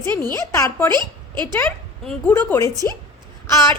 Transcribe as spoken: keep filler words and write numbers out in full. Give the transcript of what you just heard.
নিয়ে তারপরেই এটার গুঁড়ো করেছি। আর।